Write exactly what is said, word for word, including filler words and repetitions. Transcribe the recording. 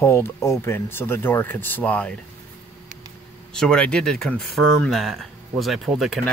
Pulled open so the door could slide. So what I did to confirm that was I pulled the connector.